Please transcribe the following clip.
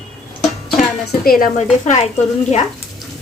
छान असं तेलामध्ये फ्राय करून घ्या.